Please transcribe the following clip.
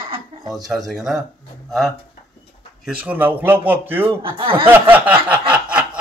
Hozir charchagan, ha? Ha? Kechqurun uxlab qolibdi-yu.